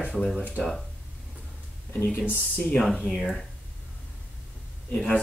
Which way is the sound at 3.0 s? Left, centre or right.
Centre.